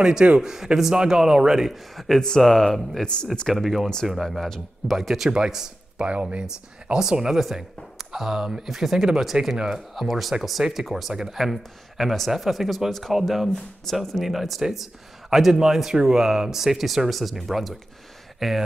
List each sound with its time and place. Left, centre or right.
0.0 s speech: centre
1.7 s speech: centre
3.6 s a man's voice: centre